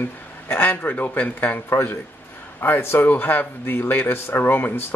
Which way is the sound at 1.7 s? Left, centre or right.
Left.